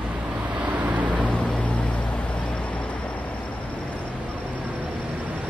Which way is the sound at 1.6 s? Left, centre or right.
Left.